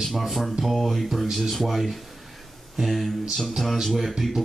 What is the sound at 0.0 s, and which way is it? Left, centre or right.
Speech, centre.